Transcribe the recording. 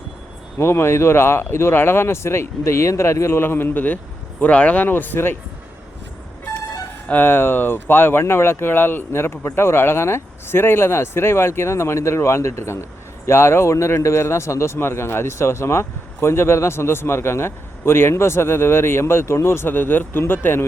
இது ஒரு அழகான சிறை. இந்த இயந்திர அறிவியல் உலகம் என்பது ஒரு அழகான ஒரு சிறை. வண்ண விளக்குகளால் நிரப்பப்பட்ட ஒரு அழகான சிறையில் தான், சிறை வாழ்க்கையை தான் இந்த மனிதர்கள் வாழ்ந்துட்டு இருக்காங்க. யாரோ 1-2 பேர் தான் சந்தோஷமாக இருக்காங்க. அதிர்ஷ்டவசமாக கொஞ்சம் பேர் தான் சந்தோஷமாக இருக்காங்க. ஒரு 80% பேர், 80-90% பேர் துன்பத்தை.